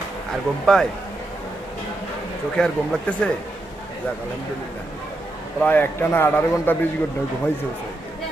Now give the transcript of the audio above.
আর ঘুম পায়? চোখে আর ঘুম লাগতেছে? যাক আলহামদুলিল্লাহ। প্রায় একটানা 18 ঘন্টা 20 ঘন্টা ঘুমাইছে।